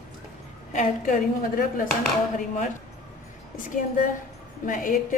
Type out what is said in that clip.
Add कर रही हूँ अदरक, लहसुन और हरी मिर्च। इसके अंदर मैं 1।